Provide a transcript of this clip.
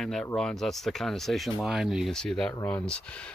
That runs, that's the condensation line, and you can see that runs